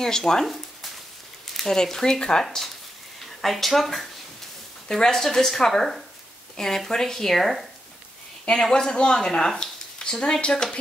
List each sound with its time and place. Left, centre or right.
0.0 s speech: centre
1.5 s a sound: centre
1.8 s speech: centre
8.5 s speech: centre